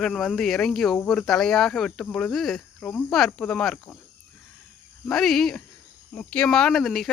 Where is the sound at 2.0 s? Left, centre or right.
Left.